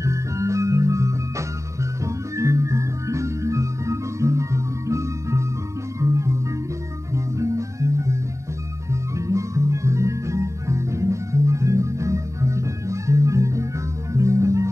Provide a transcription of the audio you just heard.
(no speech)